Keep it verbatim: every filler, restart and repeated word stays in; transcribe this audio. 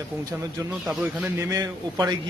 পৌঁছানোর জন্য। তারপর এখানে নেমে ওপারে গিয়ে।